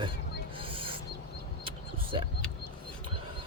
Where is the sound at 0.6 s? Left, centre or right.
Right.